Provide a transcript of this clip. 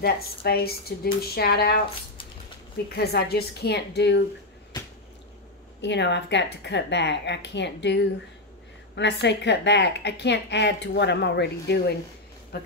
That space to do shout outs because I just can't do, you know, I've got to cut back. I can't do, when I say cut back, I can't add to what I'm already doing.